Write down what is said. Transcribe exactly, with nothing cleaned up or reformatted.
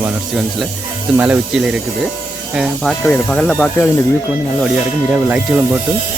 சிவன்ஸில் இது மலை உச்சியில் இருக்குது. பார்க்கவே அது பகலில் பார்க்க இந்த வியூக்கு வந்து நல்ல வடிவாக இருக்கும். இரவு லைட்டுகளும் போட்டு.